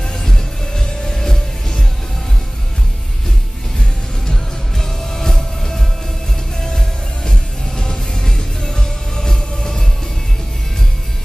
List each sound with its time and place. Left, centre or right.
0.1 s music: centre
4.3 s music: centre
7.2 s music: left